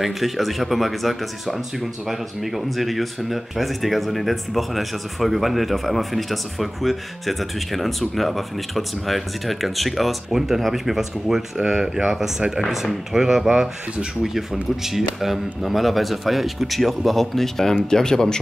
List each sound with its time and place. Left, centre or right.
0.0 s speech: centre